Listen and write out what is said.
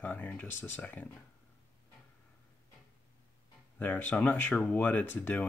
On here in just a second. There, so I'm not sure what it's doing.